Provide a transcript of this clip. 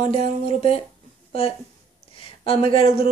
Down a little bit, but I got a little.